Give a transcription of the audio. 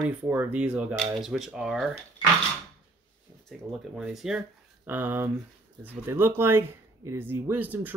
24 of these little guys, which are, let's take a look at one of these here. This is what they look like. It is the Wisdomtree